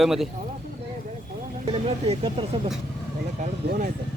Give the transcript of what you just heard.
मध्ये. एकत्र असं बस त्याला कारण दोन आहेत.